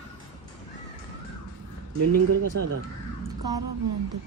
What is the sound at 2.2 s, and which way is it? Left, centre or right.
Speech, right.